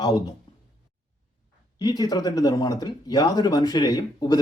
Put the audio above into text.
ആവുന്നു. ഈ ചിത്രത്തിന്റെ നിർമ്മാണത്തിൽ യാതൊരു മനുഷ്യരെയും.